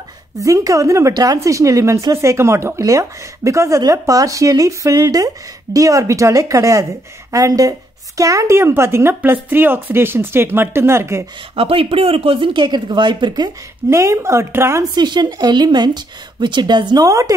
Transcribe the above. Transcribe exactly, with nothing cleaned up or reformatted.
ஜிங்கை வந்து நம்ம டிரான்சிஷன் எலிமெண்ட்ஸில் சேர்க்க மாட்டோம் இல்லையா? Because அதில் partially filled D ஆர்பிட்டாலே கிடையாது. அண்டு ஸ்காண்டியம் பார்த்தீங்கன்னா plus three oxidation state மட்டும்தான் இருக்குது. அப்போ இப்படி ஒரு கொஸ்டின் கேட்கறதுக்கு வாய்ப்பு இருக்குது. Name a transition element which does not.